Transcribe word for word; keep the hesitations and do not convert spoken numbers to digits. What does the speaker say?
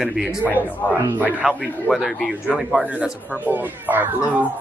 Going to be explaining a lot, Mm. like helping, whether it be your drilling partner that's a purple or a blue.